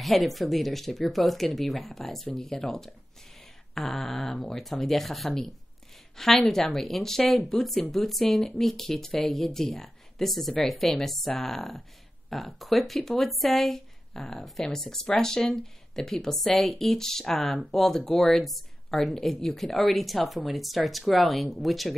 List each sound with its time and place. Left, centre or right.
0.0 s speech: centre